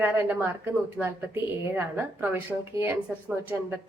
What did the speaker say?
എന്റെ മാർക്ക് 147 ആണ്. Provisional key അനുസരിച്ച് 150.